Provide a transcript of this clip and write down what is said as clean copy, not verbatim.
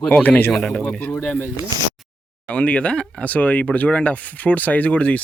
ఒక నిమిషం ఉండండి, ఒక నిమిషం. పురుగు డ్యామేజ్ ఉంది కదా. సో ఇప్పుడు చూడండి, ఆ ఫ్రూట్ సైజు కూడా.